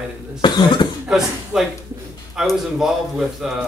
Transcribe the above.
In this, right? Because like I was involved with.